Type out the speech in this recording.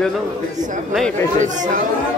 Eu não, nem pensei.